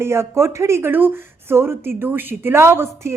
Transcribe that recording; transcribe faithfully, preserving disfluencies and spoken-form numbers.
ಕೊಠಡಿಗಳು ಸೋರುತ್ತಿದ್ದು ಶಿಥಿಲಾವಸ್ಥೆಯಲ್ಲಿ.